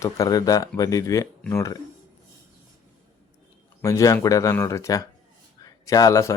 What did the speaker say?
ಕರೆದಿದ್ದ, ಬಂದಿದ್ವಿ ನೋಡ್ರಿ. ಮಂಜು ಹೆಂಗೆ ಕುಡಿಯದ ನೋಡ್ರಿ ಚಾ. ಚಾ ಅಲ್ಲ.